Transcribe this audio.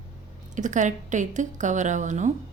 ಇದು correct ಐತು cover ಅವನು.